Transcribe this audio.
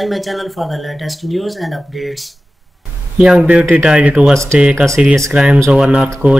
My channel for the latest news and updates. Young beauty tied to a stake, a serious crimes over North Korea.